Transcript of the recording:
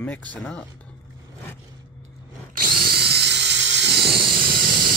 Mixing up.